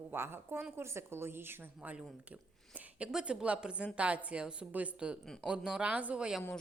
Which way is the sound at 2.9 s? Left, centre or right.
Centre.